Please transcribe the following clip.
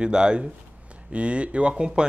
Idade e eu acompanhei.